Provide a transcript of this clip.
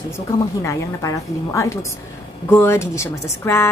So, huwag kang manghinayang na parang feeling mo, ah, it looks good, hindi siya masa-scratch.